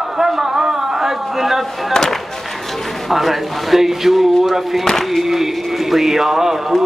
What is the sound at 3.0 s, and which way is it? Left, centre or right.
Speech, centre.